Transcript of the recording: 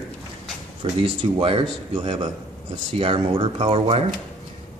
For these two wires, you'll have a CR motor power wire.